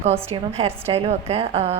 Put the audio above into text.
കോസ്റ്റ്യൂമും hair സ്റ്റൈലും ഒക്കെ.